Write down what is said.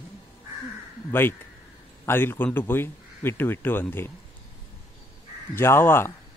Bike அதில் கொண்டு போய் விட்டுவிட்டு வந்தேன். ஜாவா.